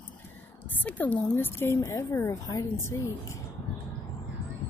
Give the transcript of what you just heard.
It's like the longest game ever of hide and seek.